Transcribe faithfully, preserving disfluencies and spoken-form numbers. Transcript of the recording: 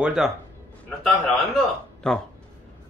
¿Vuelta? ¿No estabas grabando? No.